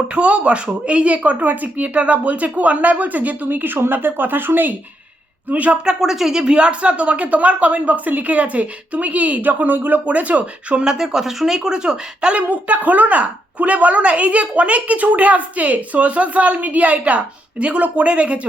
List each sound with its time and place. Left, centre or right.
0.1 s speech: right
5.5 s a woman's voice: right
5.8 s a woman's voice: centre
10.8 s speech: centre
12.4 s a woman's voice: right